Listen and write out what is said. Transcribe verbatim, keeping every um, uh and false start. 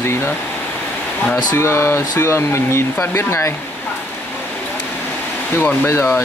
Gì nữa. Là xưa xưa mình nhìn phát biết ngay, chứ còn bây giờ.